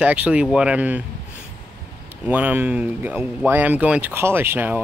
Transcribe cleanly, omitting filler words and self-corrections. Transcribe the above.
Actually, why I'm going to college now.